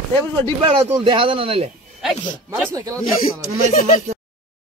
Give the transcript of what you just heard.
এ পুষ্পা, ডিব্বাটা তুল, দেখা যায় না নাইলে। মারিস না, খেলা। মারিস না, মারিস না।